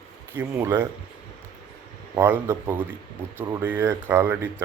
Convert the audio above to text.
கிமுல வாழ்ந்த பகுதி, புத்தருடைய காலடி.